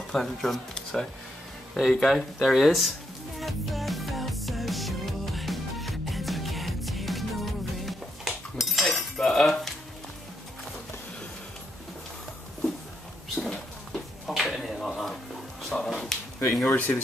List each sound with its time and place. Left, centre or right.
0.1 s speech: centre
3.3 s music: centre
13.4 s music: centre
14.2 s a sound: centre
16.6 s speech: left